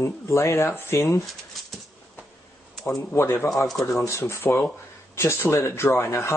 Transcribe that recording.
Lay it out thin on whatever, I've got it on some foil, just to let it dry. Now